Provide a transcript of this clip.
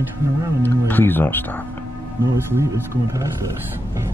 Turn around and then Please don't stop. No, it's going past us.